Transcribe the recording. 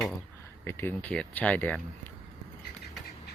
ไปถึงเขตชายแดน